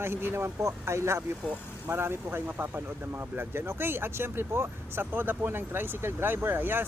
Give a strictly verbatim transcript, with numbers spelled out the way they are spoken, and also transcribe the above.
Hindi naman po, I love you po. Marami po kayong mapapanood ng mga vlog dyan. Okay, at syempre po, sa toda po ng tricycle driver, ayan.